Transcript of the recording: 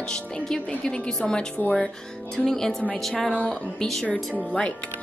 Thank you, thank you, thank you so much for tuning into my channel. Be sure to like,